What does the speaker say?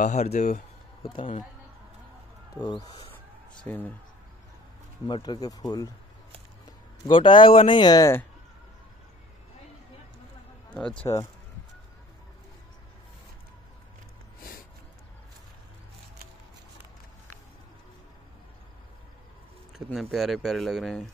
बाहर जब होता हूँ तो सीन है। मटर के फूल गोटाया हुआ नहीं है। अच्छा, कितने प्यारे प्यारे लग रहे हैं।